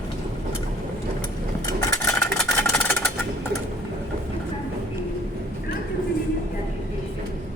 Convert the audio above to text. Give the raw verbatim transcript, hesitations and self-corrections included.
Lütfen bekleyin. Kart ödemeniz gerçekleşti.